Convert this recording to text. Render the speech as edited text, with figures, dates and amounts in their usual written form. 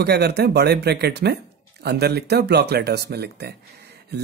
तो क्या करते हैं, बड़े ब्रैकेट्स में अंदर लिखते हैं और ब्लॉक लेटर्स में लिखते हैं।